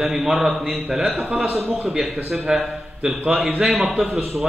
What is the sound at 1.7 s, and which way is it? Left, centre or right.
Speech, centre.